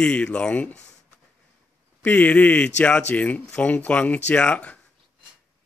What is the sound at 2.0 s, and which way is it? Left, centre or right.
Speech, left.